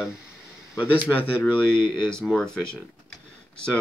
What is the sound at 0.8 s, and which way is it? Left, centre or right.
Speech, left.